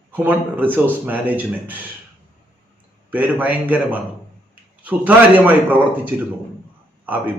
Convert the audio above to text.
Human resource management പേര് ഭയങ്കരമാണ്. സുതാര്യമായി പ്രവർത്തിച്ചിരുന്നു ആ.